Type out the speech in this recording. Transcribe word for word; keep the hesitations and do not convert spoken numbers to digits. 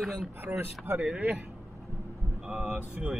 오늘은 팔월 십팔일 아, 수요일.